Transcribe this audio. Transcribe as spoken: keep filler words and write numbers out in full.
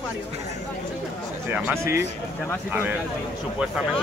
Se llama así. Se llama así A ver, supuestamente.